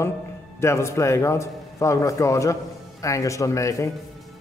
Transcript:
Devil's Playground, Falkenrath Gorger, Anguished Unmaking.